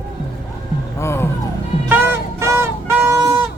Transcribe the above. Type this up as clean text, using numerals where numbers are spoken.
Oh.